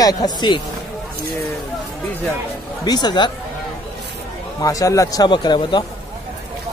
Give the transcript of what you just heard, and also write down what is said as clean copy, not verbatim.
है खस्सी? ये 20,000। 20,000। माशाल्लाह, अच्छा बकरा है, बताओ।